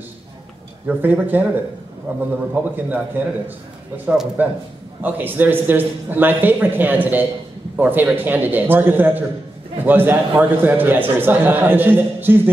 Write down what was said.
Your favorite candidate among the Republican candidates. Let's start with Ben. Okay, so there's my favorite candidate, or favorite candidate. Margaret Thatcher. What was that? Margaret Thatcher. Yeah, seriously. And she's